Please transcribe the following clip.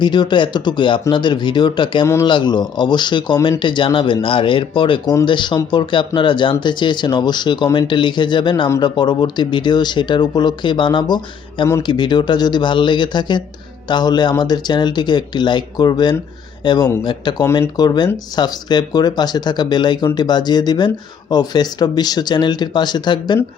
ভিডিওটা এতটুকুই। আপনাদের ভিডিওটা কেমন লাগলো অবশ্যই কমেন্টে জানাবেন। আর এরপরে কোন দেশ সম্পর্কে আপনারা জানতে চেয়েছেন অবশ্যই কমেন্টে লিখে যাবেন, আমরা পরবর্তী ভিডিও সেটার উপলক্ষেই বানাবো। এমনকি ভিডিওটা যদি ভালো লেগে থাকে তাহলে আমাদের চ্যানেলটিকে একটি লাইক করবেন এবং একটা কমেন্ট করবেন, সাবস্ক্রাইব করে পাশে থাকা বেল আইকনটি বাজিয়ে দিবেন ও ফেস্ট অফ বিশ্ব চ্যানেলটির পাশে থাকবেন।